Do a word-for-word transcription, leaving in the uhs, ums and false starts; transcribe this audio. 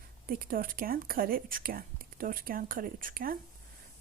Dikdörtgen, kare, üçgen. Dikdörtgen, kare, üçgen.